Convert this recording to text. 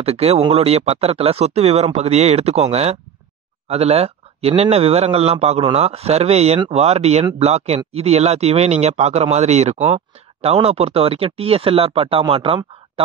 அதுக்கு உங்களுடைய பத்திரத்தில் சொத்து விவரம் பகுதியை எடுத்துக்கோங்க. அதில் என்னென்ன விவரங்கள்லாம் பார்க்கணுன்னா சர்வே எண், வார்டு எண், பிளாக் எண், இது எல்லாத்தையுமே நீங்கள் பார்க்குற மாதிரி இருக்கும். டவுனை பொறுத்த வரைக்கும் டிஎஸ்எல்ஆர் பட்டா மாற்றம்.